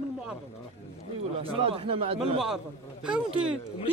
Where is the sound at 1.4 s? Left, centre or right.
Centre.